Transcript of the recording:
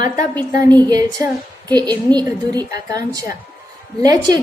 માતા પિતાની ઘેલછા કે એમની અધૂરી આકાંક્ષા લે છે.